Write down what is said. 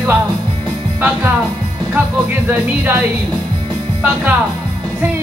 はバカ、過去現在未来バカ。